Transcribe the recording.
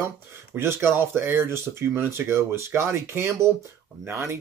We just got off the air just a few minutes ago with Scotty Campbell on